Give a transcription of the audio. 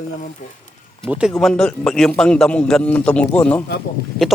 Naman po. Buti gumanda, yung pangdamong ganun tumubo, no? Apo. Ito.